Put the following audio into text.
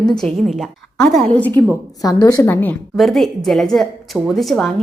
ഒന്നും ചെയ്യുന്നില്ല. അതാലോചിക്കുമ്പോൾ സന്തോഷം തന്നെയാ. വെറുതെ ജലജ ചോദിച്ചു വാങ്ങി.